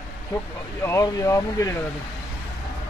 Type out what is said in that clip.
Çok ağır bir yağmur geliyor herhalde.